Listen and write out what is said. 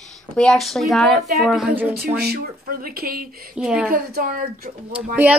We actually got it for 120. Too short for the cage. Yeah. Because it's on our. Well, we